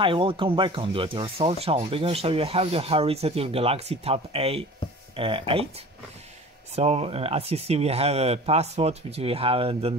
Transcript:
Hi, welcome back on Do It Yourself channel. We're going to show you how to hard reset your Galaxy Tab A8. So as you see, we have a password which we haven't